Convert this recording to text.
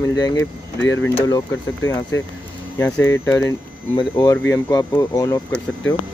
मिल जाएंगे, rear window lock कर सकते हो यहाँ से, यहाँ से टर्न ORVM को आप ऑन ऑफ कर सकते हो।